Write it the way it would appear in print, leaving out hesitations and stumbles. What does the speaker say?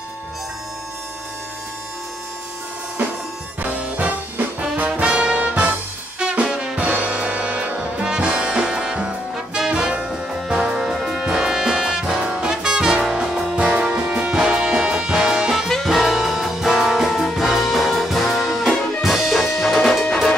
(no speech)